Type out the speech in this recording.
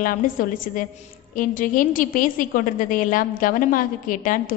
சொல்லிச்சுது என்று ஹென்றி பேசிக் கொண்டிருந்ததையெல்லாம் கவனமாக கேட்டான்.